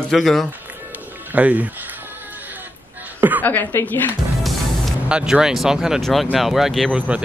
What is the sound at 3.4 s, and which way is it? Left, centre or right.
Speech, left.